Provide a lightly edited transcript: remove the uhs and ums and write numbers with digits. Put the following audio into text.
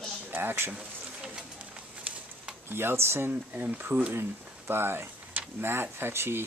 Action. Yeltsin and Putin by Matt Pecci,